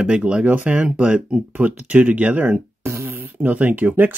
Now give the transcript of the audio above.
A big Lego fan, but put the two together and no thank you. Next.